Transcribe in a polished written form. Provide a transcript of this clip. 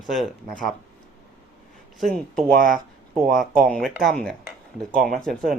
Sensor นะครับ ซึ่งตัวกรอง vacuum เนี่ย หรือกรอง vac sensor.